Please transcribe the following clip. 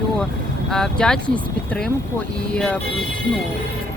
Вдячність, підтримку і ну,